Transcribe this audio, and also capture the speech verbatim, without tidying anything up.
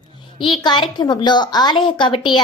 ఈ కార్యక్రమంలో ఆలయ కమిటీ.